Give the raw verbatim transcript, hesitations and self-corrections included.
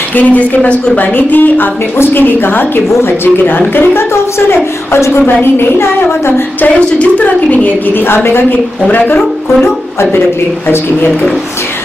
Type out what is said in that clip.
कि जिसके पास कुर्बानी थी आपने उसके लिए कहा कि वो हज किरान करेगा तो अफजल है, और जो कुर्बानी नहीं लाया हुआ था चाहे उसने जिस तरह की भी नियत की थी, आपने कहा कि उम्रा करो, खोलो और फिर अगले हज की नियत करो।